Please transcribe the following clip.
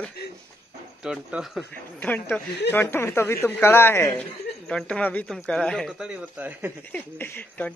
टोंटो। टोंटो, टोंटो में तो अभी तुम खड़ा है, टोंटो में अभी तुम खड़ा है। पता नहीं होता है। टोंटो।